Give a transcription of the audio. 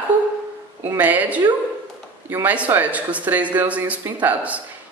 O médio e o mais forte, com os três grãozinhos pintados.